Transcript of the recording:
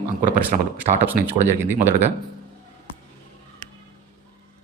అంకుర పరిశ్రమలు, స్టార్టప్స్ని ఎంచుకోవడం జరిగింది మొదటగా.